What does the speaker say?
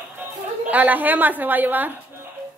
A la gema se va a llevar.